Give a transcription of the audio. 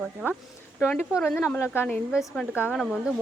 ஓகேவா? 24 வந்து நம்மளுக்கான இன்வெஸ்ட்மெண்ட்டுக்காக நம்ம வந்து.